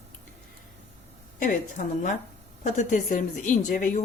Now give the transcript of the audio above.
Evet hanımlar, patateslerimizi ince ve